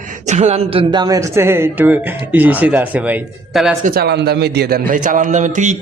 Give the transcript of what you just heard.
চালান দামের চেয়ে একটু ইসে আছে ভাই। তাহলে আজকে চালান দামে দিয়ে দেন ভাই, চালান দামে থেকে।